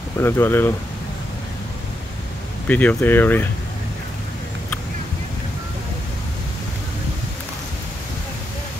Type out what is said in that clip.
I'm gonna do a little video of the area.